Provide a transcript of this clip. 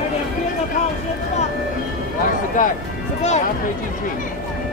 两边的炮先放。来，时代，把它推进去。